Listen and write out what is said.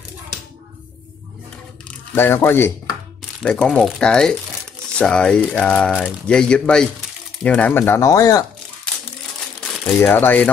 Đây nó có gì? Đây có một cái sợi dây USB như nãy mình đã nói á. Thì ở đây nó.